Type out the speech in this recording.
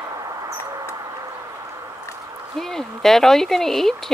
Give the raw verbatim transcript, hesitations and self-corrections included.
Yeah, is that all you're gonna eat?